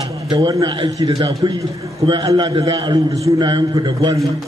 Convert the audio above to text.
Da wannan aiki da za ku yi, kuma Allah da za a rubuta sunayenku da gwal.